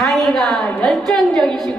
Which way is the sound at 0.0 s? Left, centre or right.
Centre.